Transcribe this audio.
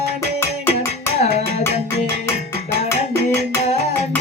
நானே நன்னா தன்னே தானே.